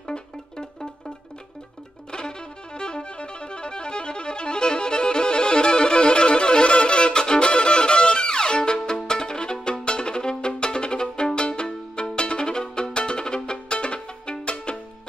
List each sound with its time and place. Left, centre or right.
0.0 s music: left
2.1 s music: left
8.7 s violin: left
11.6 s music: left